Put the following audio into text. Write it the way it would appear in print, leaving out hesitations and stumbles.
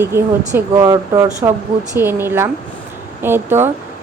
এদিকে হচ্ছে ঘর টর সব গুছিয়ে নিলাম। এই তো।